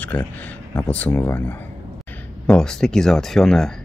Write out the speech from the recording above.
Na podsumowaniu. No, styki załatwione.